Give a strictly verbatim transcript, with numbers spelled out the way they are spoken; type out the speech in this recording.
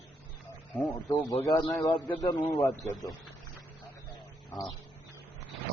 હું તો ભગાને વાત કરી દઉં ને હું વાત કરી દઉં. હા.